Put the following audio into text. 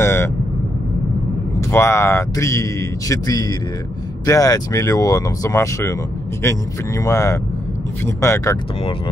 2, 3, 4, 5 миллионов за машину. Я не понимаю, как это можно.